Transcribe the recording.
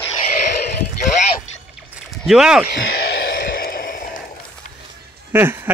You're out. You out.